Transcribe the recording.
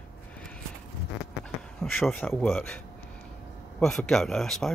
Not sure if that'll work. Worth a go though, I suppose.